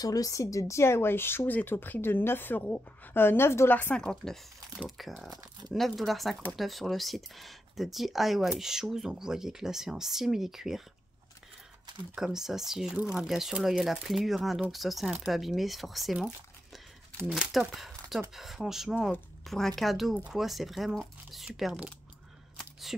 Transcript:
Sur le site de DIY Shoes est au prix de 9 €, 9,59 $. Donc 9,59 $ sur le site de DIY Shoes. Donc vous voyez que là c'est en simili cuir. Donc, comme ça, si je l'ouvre, hein, bien sûr là il y a la pliure, hein, donc ça c'est un peu abîmé forcément. Mais top, top, franchement, pour un cadeau ou quoi, c'est vraiment super beau.